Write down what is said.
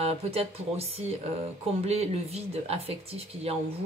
Peut-être pour aussi combler le vide affectif qu'il y a en vous.